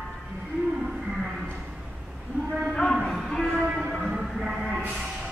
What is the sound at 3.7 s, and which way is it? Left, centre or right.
Music, centre.